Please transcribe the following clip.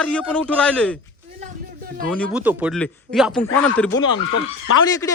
अरे, हे पण उठून राहिले. दोन्ही भूत पडले. हे आपण कोणाला तरी बोलू आणू. चल. माऊली, इकडे.